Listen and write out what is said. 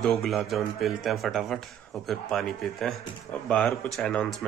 दो गुलाब जामुन पेलते हैं फटाफट और फिर पानी पीते हैं। और बाहर कुछ अनाउंसमेंट।